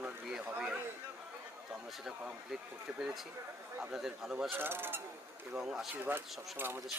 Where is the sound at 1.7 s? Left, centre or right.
Centre.